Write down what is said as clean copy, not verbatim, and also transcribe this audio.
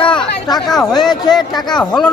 টাকা হয়েছে, টাকা হলো।